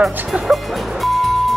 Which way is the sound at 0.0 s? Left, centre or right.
Centre.